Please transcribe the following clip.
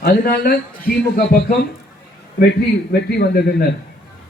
அதனால திமுக பக்கம் வெற்றி வந்ததுன்னு.